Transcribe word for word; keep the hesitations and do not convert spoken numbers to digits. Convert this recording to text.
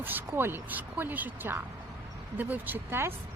В школі, в школі життя, де ви вчитесь.